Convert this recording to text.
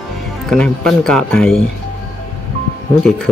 កណាប៉ិនកោដៃនោះគេឃើ។